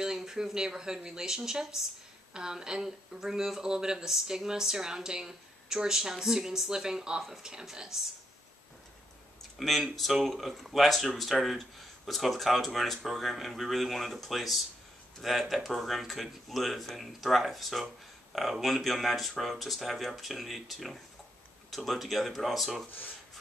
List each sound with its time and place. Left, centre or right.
0.0 s speech: centre
9.6 s speech: centre